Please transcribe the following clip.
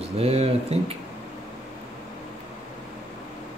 There, I think.